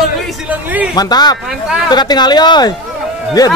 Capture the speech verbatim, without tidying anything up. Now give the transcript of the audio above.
Mantap. Mantap. Teu katingali euy. Iya.